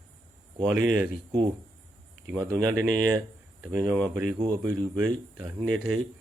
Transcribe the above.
ကွာလေးတွေဒီ9ဒီမှာ3ညတနေ့ရဲ့တပင်ကျော်မှာပရိကိုအပိတ်တူပိတ်ဒါနှစ်ထိပ်။